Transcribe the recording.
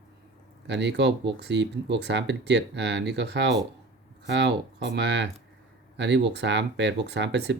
อันนี้ก็บวก4บวก3เป็น7นี่ก็เข้า เข้ามา อันนี้บวก3 8บวก3เป็น